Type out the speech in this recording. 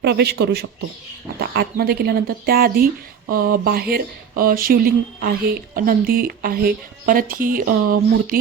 प्रवेश करू शकतो. आता आतमध्ये गेल्यानंतर त्याआधी बाहेर शिवलिंग आहे, नंदी आहे, परत ही मूर्ती.